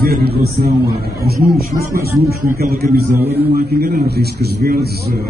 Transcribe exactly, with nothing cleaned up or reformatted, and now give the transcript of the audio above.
Em relação a, aos números, mas mais números com aquela camisola, não há que enganar, riscas verdes.